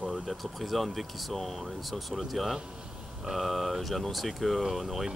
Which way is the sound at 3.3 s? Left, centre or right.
Centre.